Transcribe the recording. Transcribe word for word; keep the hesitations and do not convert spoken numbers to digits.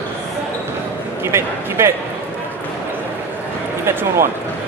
Keep it, keep it. Keep that two and one.